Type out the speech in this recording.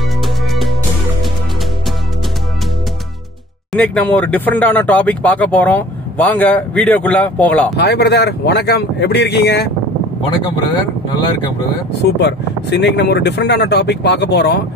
இன்னைக்கு நம்ம ஒரு டிஃப்ரெண்டான டாபிக் பார்க்க போறோம். வாங்க வீடியோக்குள்ள போகலாம். ஹாய் பிரதர், வணக்கம். எப்படி இருக்கீங்க? வணக்கம் பிரதர், நல்லா இருக்கேன் பிரதர். சூப்பர். இன்னைக்கு நம்ம ஒரு டிஃப்ரெண்டான டாபிக் பார்க்க போறோம்.